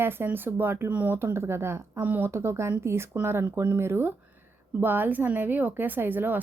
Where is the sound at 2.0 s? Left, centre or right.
Right.